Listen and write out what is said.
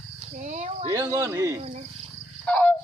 Hi ang kon hi.